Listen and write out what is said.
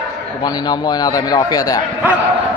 Qurban İnamlı oynadı müdafiədə.